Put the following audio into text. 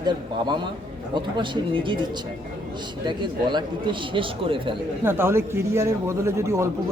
বাবা মা অথবা সে নিজের ইচ্ছা সেটাকে গলা টিপে শেষ করে ফেলে। না, তাহলে কেরিয়ারের বদলে যদি অল্প।